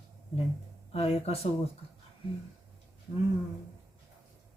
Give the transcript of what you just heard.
Гляньте. А яка солодка.